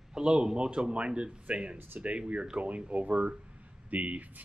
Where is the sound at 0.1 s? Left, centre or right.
Right.